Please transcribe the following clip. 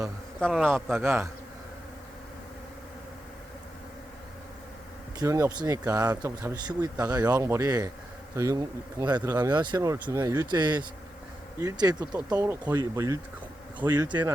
따라 나왔다가 기운이 없으니까 좀 잠시 쉬고 있다가 여왕벌이 저 봉산에 들어가면 신호를 주면 일제히 또 떠오르 거의 일제는.